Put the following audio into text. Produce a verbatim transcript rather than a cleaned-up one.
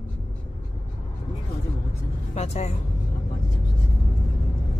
니는 어제 먹었잖아. 맞아요. 아빠한테 잡수세요.